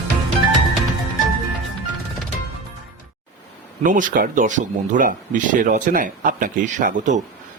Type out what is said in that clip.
নমস্কার দর্শক বন্ধুরা, বিশ্বের রচনায় আপনাকে স্বাগত।